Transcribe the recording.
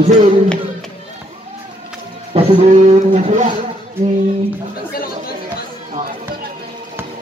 Zane. Possible nakuha ni.